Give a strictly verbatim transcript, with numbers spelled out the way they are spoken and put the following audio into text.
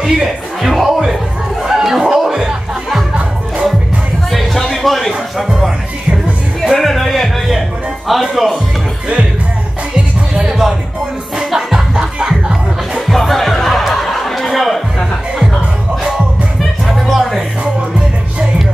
Eat it. You hold it. You hold it. Say Chubby Bunny. Chubby Bunny. No, no, not yet, not yet. Anton. Chubby Bunny. All right, keep it going. Chubby Bunny.